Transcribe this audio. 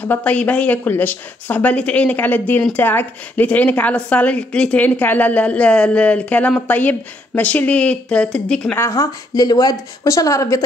الطيبة هي كلش، الصحبة اللي تعينك على الدين نتاعك، اللي تعينك على الصلاة، اللي تعينك على الكلام الطيب، ماشي اللي تديك معاها للواد. وان شاء الله ربي.